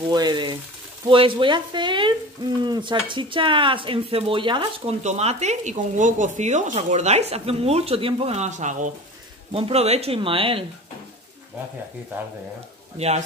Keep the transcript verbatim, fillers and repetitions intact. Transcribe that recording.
Puede. Pues voy a hacer mmm, salchichas encebolladas con tomate y con huevo cocido, ¿os acordáis? Hace mucho tiempo que no las hago. Buen provecho, Ismael. Gracias, aquí tarde, ¿eh? Ya.